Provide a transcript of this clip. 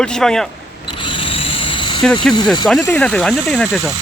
12시 방향. 계속, 계속 누르세요. 완전 땡긴 상태, 완전 땡긴 상태에서.